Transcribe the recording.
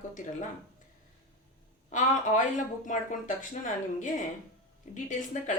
ಮಾಡ್ಕೋತಿರಲ್ಲ, ಆ ಆಯಿಲ್ನ ಬುಕ್ ಮಾಡ್ಕೊಂಡ ತಕ್ಷಣ ನಾನು ನಿಮಗೆ ಡೀಟೇಲ್ಸ್ನ.